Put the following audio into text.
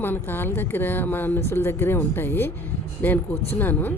మన కాళ్ళ దగ్గర, మన నుసుల దగ్గరే ఉంటాయి. నేను కూర్చున్నాను.